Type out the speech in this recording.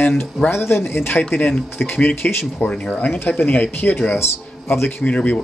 And rather than typing in the communication port in here, I'm going to type in the IP address of the computer we